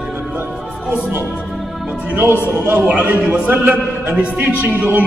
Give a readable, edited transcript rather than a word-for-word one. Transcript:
Of course not. But he knows sallallahu alayhi wa sallam, and he's teaching the Ummah.